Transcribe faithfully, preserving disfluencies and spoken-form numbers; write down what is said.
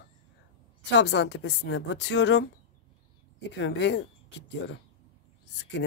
Trabzan tepesine batıyorum. İpimi bir kilitliyorum. Sık iğne.